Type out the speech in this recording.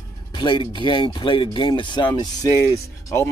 Play the game that Simon says. All